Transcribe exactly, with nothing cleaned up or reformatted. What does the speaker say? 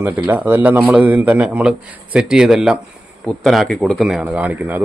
വന്നിട്ടില്ല. അതെല്ലാം നമ്മൾ ഇതിൽ തന്നെ നമ്മൾ സെറ്റ് ചെയ്തെല്ലാം പുത്തനാക്കി കൊടുക്കുന്നതാണ് കാണിക്കുന്നത്. അത്.